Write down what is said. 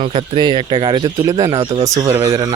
ক্ষেত্রে একটা গাড়িতে তুলে দেন অথবা সুপারভাইজারের।